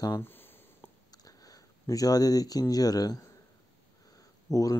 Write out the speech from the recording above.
Mücadele ikinci yarı. Uğur'un.